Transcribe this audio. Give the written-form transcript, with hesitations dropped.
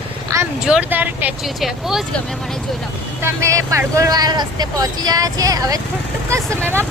આમ જોરદાર સ્ટેચ્યુ છે, બહુ જ ગમે મને. જોઈ લો, તમે પડગોળવાળા રસ્તે પહોંચી ગયા છે. હવે ટૂંક જ સમયમાં.